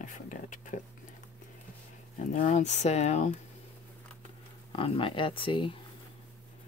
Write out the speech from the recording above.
I forgot to put, and they're on sale on my Etsy.